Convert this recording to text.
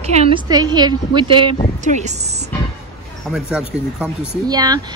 Can stay here with the trees. How many times can you come to see? Yeah.